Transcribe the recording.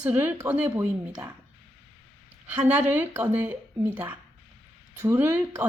를 꺼내 보입니다. 하나를 꺼냅니다. 둘을.